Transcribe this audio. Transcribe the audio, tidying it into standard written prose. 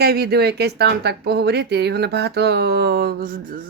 Відео якесь там так поговорити, його набагато.